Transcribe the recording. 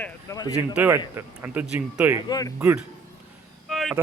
तो जिंकतोय वाटतं आणि तो जिंकतोय. गुड. आता.